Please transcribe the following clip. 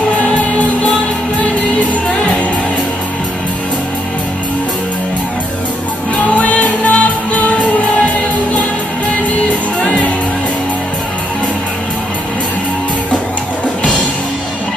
Rails on a crazy train. Going off the rails on a crazy train.